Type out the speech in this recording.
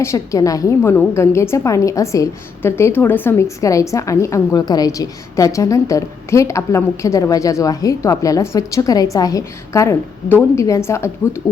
शक्य नाही, म्हणून गंगेचं पाणी असेल तर ते थोडंसं मिक्स करायचं आणि आंघोळ करायची. त्याच्यानंतर थेट आपला मुख्य दरवाजा जो आहे तो आपल्याला स्वच्छ करायचा आहे, कारण दोन दिव्यांचा अद्भुत.